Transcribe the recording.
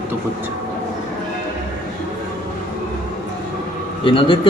করছে। এনাদেরকে।